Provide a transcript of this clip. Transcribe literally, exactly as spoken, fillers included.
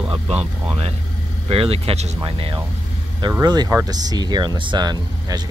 A bump on it. Barely catches my nail. They're really hard to see here in the sun, as you